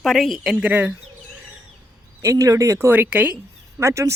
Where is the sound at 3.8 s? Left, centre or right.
Right.